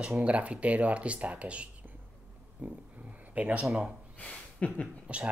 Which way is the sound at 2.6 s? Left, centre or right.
Right.